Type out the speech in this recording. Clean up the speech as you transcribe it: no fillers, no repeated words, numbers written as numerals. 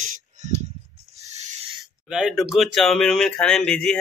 Guys Duggu chowmein उमीन खाने में busy है।